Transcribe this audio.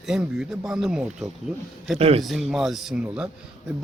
En büyüğü de Bandırma Ortaokulu. Hepimizin mazisinin olan. Ve